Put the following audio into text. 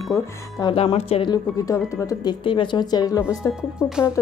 করো, তাহলে আমার চ্যানেল উপকৃত হবে। তোমরা তো দেখতেই পাচ্ছ আমার চ্যানেলের অবস্থা খুব খুব খারাপ।